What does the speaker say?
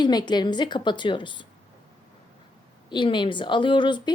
İlmeklerimizi kapatıyoruz. İlmeğimizi alıyoruz. Bir